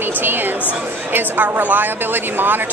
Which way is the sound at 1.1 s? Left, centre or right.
Right.